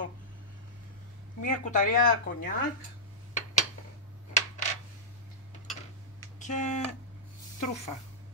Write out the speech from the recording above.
Μία κουταλιά κονιάκ και τρούφα.